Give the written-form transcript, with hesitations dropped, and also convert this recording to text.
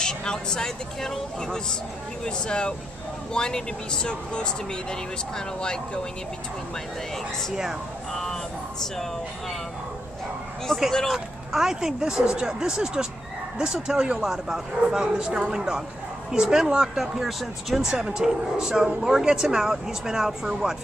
Outside the kennel, he was wanting to be so close to me that he was kind of like going in between my legs. Yeah. He's a little. I think this will tell you a lot about this darling dog. He's been locked up here since June 17th. So Laura gets him out. He's been out for what,